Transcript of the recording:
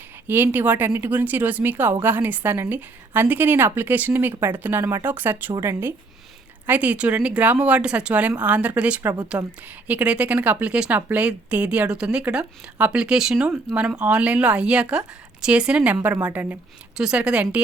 ఏంటి వాటన్నిటి గురించి ఈరోజు మీకు అవగాహన ఇస్తానండి. అందుకే నేను అప్లికేషన్ని మీకు పెడుతున్నాను అనమాట. ఒకసారి చూడండి. అయితే ఇది చూడండి, గ్రామ వార్డు సచివాలయం, ఆంధ్రప్రదేశ్ ప్రభుత్వం. ఇక్కడైతే కనుక అప్లికేషన్ అప్లై తేదీ అడుగుతుంది. ఇక్కడ అప్లికేషను మనం ఆన్లైన్లో అయ్యాక చేసిన నెంబర్ అన్నమాట అండి. చూసారు కదా, ఎన్టీ.